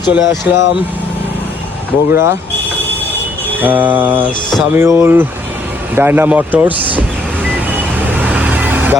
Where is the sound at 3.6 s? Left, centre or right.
Centre.